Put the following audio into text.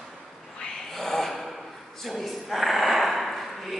Zoomies.